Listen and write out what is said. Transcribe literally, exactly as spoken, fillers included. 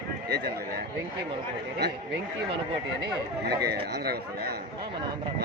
ఏ channel ఇది? వెంకీ మనుబోటి అని, వెంకీ మనుబోటి అని. మనకి ఆంధ్రాకి వస్తుందా? ఆ, మన ఆంధ్ర.